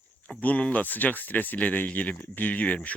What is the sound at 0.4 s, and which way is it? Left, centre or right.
Speech, left.